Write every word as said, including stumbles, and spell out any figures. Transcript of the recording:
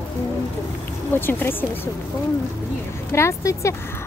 Очень красиво все упаковано. Здравствуйте.